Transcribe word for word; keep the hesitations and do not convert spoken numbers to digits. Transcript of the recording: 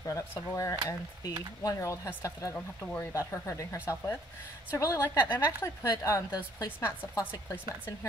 Grown-up silverware, and the one-year-old has stuff that I don't have to worry about her hurting herself with. So I really like that. And I've actually put um, those placemats, the plastic placemats in here.